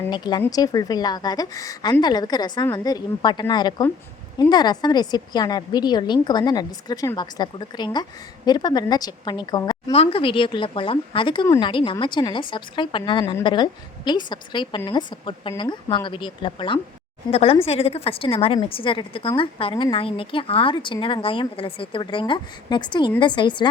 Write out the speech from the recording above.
அன்றைக்கி லஞ்சே ஃபுல்ஃபில் ஆகாது. அந்த அளவுக்கு ரசம் வந்து இம்பார்ட்டண்ட்டாக இருக்கும். இந்த ரசம் ரெசிபியான வீடியோ லிங்க் வந்து நான் டிஸ்கிரிப்ஷன் பாக்ஸில் கொடுக்குறேங்க. விருப்பம் இருந்தால் செக் பண்ணிக்கோங்க. வாங்க வீடியோக்குள்ளே போகலாம். அதுக்கு முன்னாடி நம்ம சேனலை சப்ஸ்கிரைப் பண்ணாத நண்பர்கள் ப்ளீஸ் சப்ஸ்கிரைப் பண்ணுங்கள், சப்போர்ட் பண்ணுங்கள். வாங்க வீடியோக்குள்ளே போகலாம். இந்த குழம்பு செய்கிறதுக்கு ஃபஸ்ட்டு இந்த மாதிரி மிக்ஸி ஜார் எடுத்துக்கோங்க. பாருங்கள், நான் இன்றைக்கி 6 சின்ன வெங்காயம் இதில் சேர்த்து விடுறேங்க. நெக்ஸ்ட்டு இந்த சைஸில்